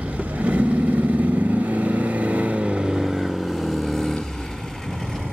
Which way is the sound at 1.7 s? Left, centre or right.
Right.